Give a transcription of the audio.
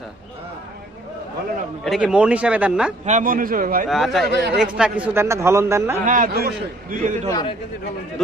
এটা কি মন হিসাবে দেন না? হ্যাঁ, মন হিসেবে ভাই। আচ্ছা, এক্সট্রা কিছু দেন না, ধলন দেন না? হ্যাঁ, 2 কেজি ঢলন।